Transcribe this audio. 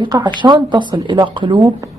عشان تصل إلى قلوب.